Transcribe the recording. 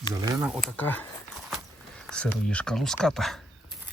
Зелена отака сироїжка луската.